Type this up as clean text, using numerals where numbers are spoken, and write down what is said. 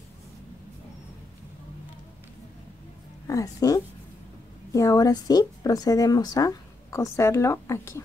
Así. Y ahora sí, procedemos a coserlo aquí.